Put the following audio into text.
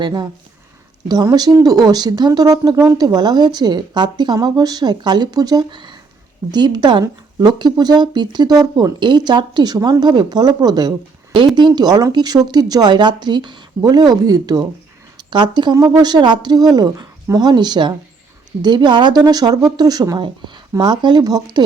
না। ধর্মসিন্ধু ও সিদ্ধান্তরত্ন গ্রন্থে বলা হয়েছে, কার্তিক অমাবস্যায় কালী পূজা, দীপদান, লক্ষ্মী পূজা, পিতৃতর্পণ এই চারটি সমানভাবে ফলপ্রদায়ক। এই দিনটি অলৌকিক শক্তির জয় রাত্রি বলে অভিহিত। কার্তিক অমাবস্যা রাত্রি হল মহানিশা। দেবী আরাধনা সর্বত্র সময়। মা কালী ভক্ত।